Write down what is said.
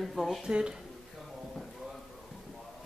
Vaulted.